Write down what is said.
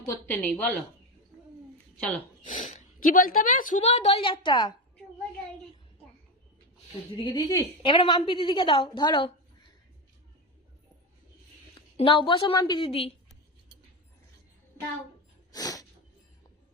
করতে নেই, বলো, চলো। কি বলতে হবে? শুভ দোলযাত্রা। দিদিকে দিয়েছিস? এবারে মাম্পি দিদিকে দাও, ধরো, নাও, বসো মাম্পি দিদি। দাও।